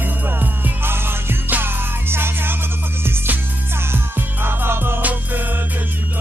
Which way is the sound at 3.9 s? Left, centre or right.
Right.